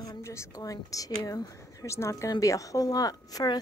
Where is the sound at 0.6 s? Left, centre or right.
Left.